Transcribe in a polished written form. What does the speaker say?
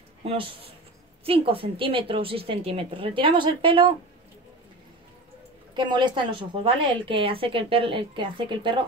Unos 5 centímetros, 6 centímetros. Retiramos el pelo que molesta en los ojos, ¿vale? El que hace que el perro